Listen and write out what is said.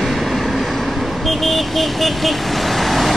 (no speech)